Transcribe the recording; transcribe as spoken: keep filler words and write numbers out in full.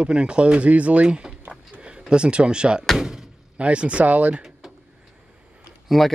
Open and close easily. Listen to them shut. Nice and solid. And like